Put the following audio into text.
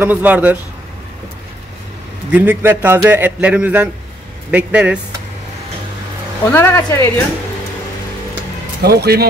Vardır. Günlük ve taze etlerimizden bekleriz. Onlara kaça veriyorsun? Tavuk kıyma.